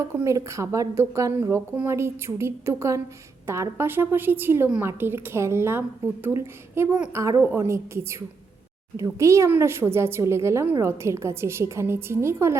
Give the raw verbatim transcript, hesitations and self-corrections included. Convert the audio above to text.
রকমের খাবার দোকান, রকমারি চুড়ির দোকান, তার পাশাপাশি ছিল মাটির খেলনা, পুতুল এবং আরও অনেক কিছু। ঢুকেই আমরা সোজা চলে গেলাম রথের কাছে। সেখানে চিনিকলা।